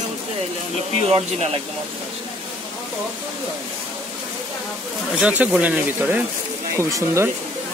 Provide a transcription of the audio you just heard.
Pure original, একদম original. এটা হচ্ছে গোল্ডেনের ভিতরে, খুবই সুন্দর।